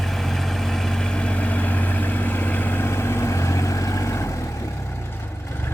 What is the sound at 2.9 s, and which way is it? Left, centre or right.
Vehicle, left.